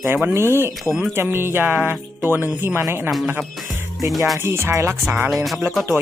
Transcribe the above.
แต่วันนี้ผมจะมียาตัวหนึ่งที่มาแนะนำนะครับ เป็นยาที่ใช้รักษาเลยนะครับ แล้วก็ตัว